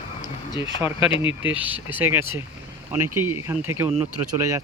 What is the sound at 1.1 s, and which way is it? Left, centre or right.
Speech, centre.